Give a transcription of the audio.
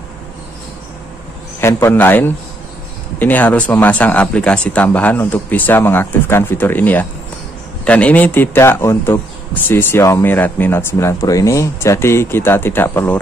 handphone lain, ini harus memasang aplikasi tambahan untuk bisa mengaktifkan fitur ini ya. Dan ini tidak untuk si Xiaomi Redmi Note 9 Pro ini, jadi kita tidak perlu.